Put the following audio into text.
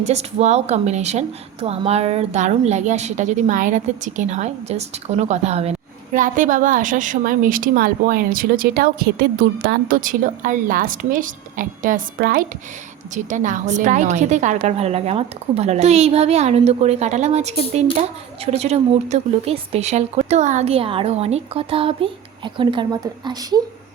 Just wow combination, তো আমার দারুণ লাগে। আর সেটা যদি মায়ের হাতের চিকেন হয়, জাস্ট কোনো কথা হবে না। রাতে বাবা আসার সময় মিষ্টি মালপোয়া এনেছিল, যেটাও খেতে দুর্দান্ত ছিল। আর লাস্ট মেশ একটা স্প্রাইট, যেটা না হলে স্প্রাইট খেতে কার কার ভালো লাগে? আমার তো খুব ভালো লাগে। তো এইভাবে আনন্দ করে কাটালাম আজকের দিনটা, ছোটো ছোটো মুহূর্তগুলোকে স্পেশাল করে। তো আগে আরও অনেক কথা হবে, এখনকার মতন আসি।